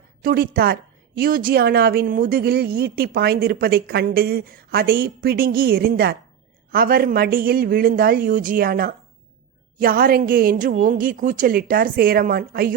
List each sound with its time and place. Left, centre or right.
0.2 s a woman's voice: right